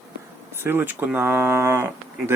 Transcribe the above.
Ссылочку на.